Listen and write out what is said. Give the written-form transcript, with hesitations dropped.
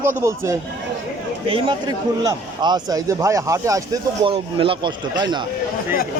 কত বলছে? এইমাত্র খুললাম। আচ্ছা, এই যে ভাই হাটে আসতে তো বড় মেলা কষ্ট, তাই না?